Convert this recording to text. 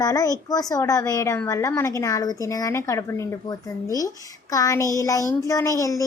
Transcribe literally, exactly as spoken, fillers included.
ఎక్కువ సోడా వేయడం వల్ల మనకి నాలుగు తినగానే కడుపు నిండిపోతుంది. కానీ ఇలా ఇంట్లోనే హెల్దీ.